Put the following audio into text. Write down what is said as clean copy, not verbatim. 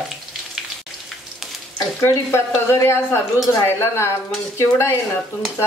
आणि कढीपत्ता जरी असा लूज राहिला ना मग चिवडा आहे ना तुमचा.